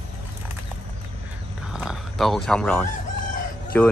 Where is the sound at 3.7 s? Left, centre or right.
Centre.